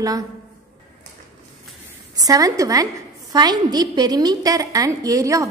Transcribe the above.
Seventh one, find the perimeter and area of